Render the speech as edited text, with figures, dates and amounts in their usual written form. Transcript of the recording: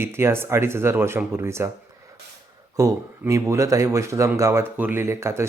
इतिहास 2500 वर्षांपूर्वीचा. हो, मी बोलत आहे वैष्णोधाम गावात कोरलेले कातळ.